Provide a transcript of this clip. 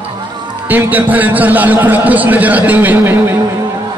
Team के financer Lalu पूरा खुश नजर आते हुए।